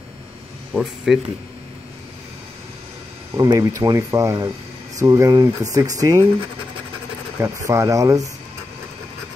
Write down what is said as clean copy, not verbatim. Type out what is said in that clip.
Or 50. Or maybe 25. So we got underneath the 16. Got $5.